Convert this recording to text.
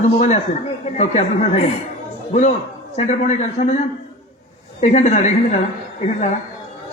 মোবাইলে আছে। ওকে, আপনি ওখানে থাকেন। বলো, সেন্টার পয়েন্ট সামনে যান। এখানটা দাঁড়া, এখানে দাঁড়া, এখানে দাঁড়া।